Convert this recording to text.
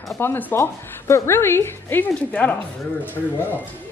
Up on this wall, but really, I even took that off. Really pretty well.